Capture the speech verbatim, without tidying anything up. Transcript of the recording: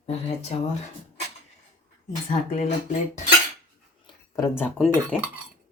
तर ह्याच्यावर झाकलेलं प्लेट परत झाकून देते.